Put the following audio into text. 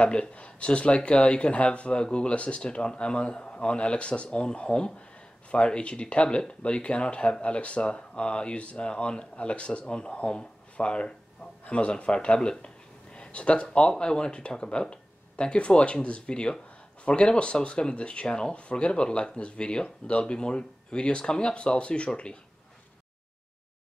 Tablet. So it's like you can have Google Assistant on Alexa's own home Fire HD tablet, but you cannot have Alexa use on Alexa's own home Amazon Fire tablet. So that's all I wanted to talk about. Thank you for watching this video. Forget about subscribing to this channel. Forget about liking this video. There'll be more videos coming up, so I'll see you shortly.